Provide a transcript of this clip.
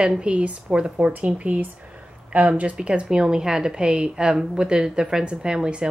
10 piece for the 14 piece, just because we only had to pay, with the friends and family sale,